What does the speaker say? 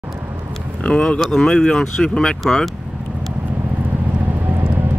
Oh, well, I've got the movie on Super Macro.